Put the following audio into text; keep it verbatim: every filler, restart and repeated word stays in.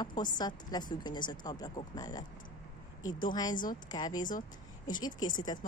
Naphosszat lefüggönyözött ablakok mellett. Itt dohányzott, kávézott, és itt készített.